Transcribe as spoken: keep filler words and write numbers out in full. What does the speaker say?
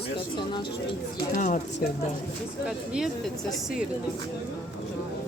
Це наш відділ. А, це да. Котлети, це сир, мабуть.